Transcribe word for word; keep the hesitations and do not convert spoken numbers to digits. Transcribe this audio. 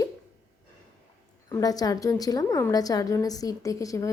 আমরা চারজন ছিলাম, আমরা চারজনের সিট দেখে সেভাবে।